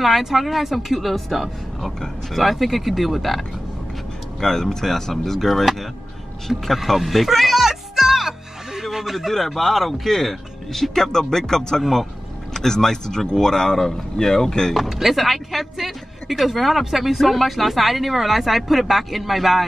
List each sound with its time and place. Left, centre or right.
0.2 s speech: centre
4.4 s speech: centre
6.4 s music: centre
9.1 s speech: centre; by 14.7 s left
14.9 s speech: centre